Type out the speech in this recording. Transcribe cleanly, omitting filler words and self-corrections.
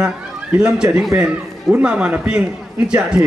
Inn lam ciah ding pen ut mahmah napi in ciah thei.